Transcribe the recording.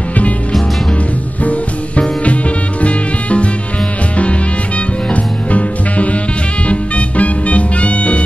(no speech)